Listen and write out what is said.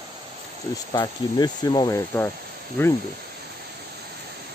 Está aqui nesse momento, ó. Lindo.